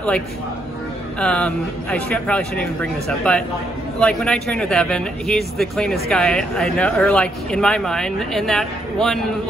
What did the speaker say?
Like, I probably shouldn't even bring this up, but like when I train with Evan, he's the cleanest guy I know, or like in my mind. And that one